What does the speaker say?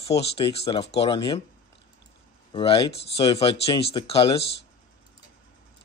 Four stakes that I've got on him, right? So if I change the colors,